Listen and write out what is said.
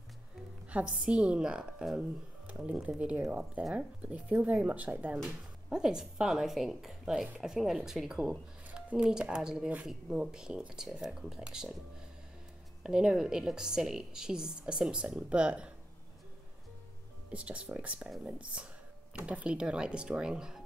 have seen that. I'll link the video up there, but they feel very much like them. I think it's fun, I think. Like, I think that looks really cool. I think I need to add a little bit more pink to her complexion. And I know it looks silly, she's a Simpson, but it's just for experiments. I definitely don't like this drawing.